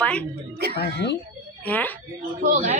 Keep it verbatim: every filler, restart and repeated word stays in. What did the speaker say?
हैं? हो गए।